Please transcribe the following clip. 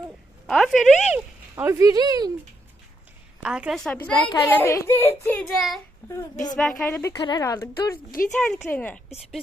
Aferin. Aferin. Arkadaşlar biz Berkay'la bir karar aldık. Dur, giy terliklerini. Bir sürpriz.